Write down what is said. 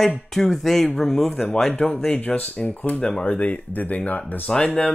do they remove them? Why don't they just include them? Did they not design them?